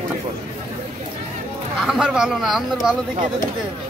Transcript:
আমার ভালো না, আপনার ভালো দেখিয়ে তো দিতে।